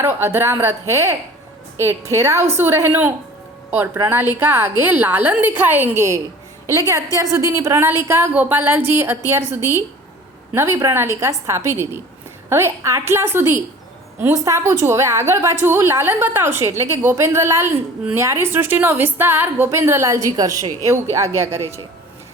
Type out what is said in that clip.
અધરામરત હે એ ઠેરાવસુ રહેનો और પ્રણાલિકા આગે લાલન દિખાએંગે. એટલે કે અત્યાર સુધીની પ્રણાલિકા ગોપાલલાલજી અત્યાર સુધી નવી પ્રણાલિકા સ્થાપી દીધી. હવે આટલા સુધી હું સ્થાપું છું, હવે આગળ પાછું લાલન બતાવશે, એટલે કે ગોપેન્દ્રલાલ ન્યારી સૃષ્ટિનો વિસ્તાર ગોપેન્દ્રલાલજી કરશે એવું આજ્ઞા કરે છે.